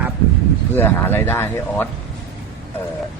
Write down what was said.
เพื่อหารายได้ให้ออส